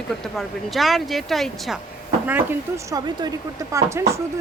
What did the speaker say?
করতে পারবেন, যার যেটা ইচ্ছা আপনারা কিন্তু সবই তৈরি করতে পারছেন। শুধু।